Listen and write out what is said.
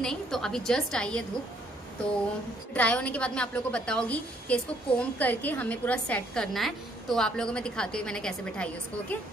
नहीं, तो अभी जस्ट I है धूप। तो ड्राई होने के बाद मैं आप लोगों को बताऊंगी कि इसको कोम करके हमें पूरा सेट करना है। तो आप लोगों को मैं दिखाती हूँ मैंने कैसे बिठाई है उसको। ओके।